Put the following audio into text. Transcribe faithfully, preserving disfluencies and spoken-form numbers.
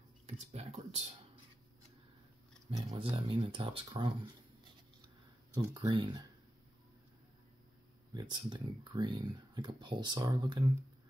It's backwards. Man, what does that mean in Topps Chrome? Oh, green. We got something green, like a pulsar looking.